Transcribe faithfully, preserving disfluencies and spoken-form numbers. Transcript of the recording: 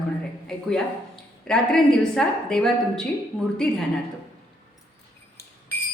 दाखवणार आहे. ऐकूया. रात्रंदिवसा देवा तुमची मूर्ती ध्यानात.